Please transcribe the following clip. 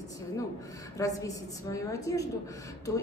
Ну, развесить свою одежду, то